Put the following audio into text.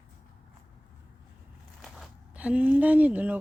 단단히 눈을.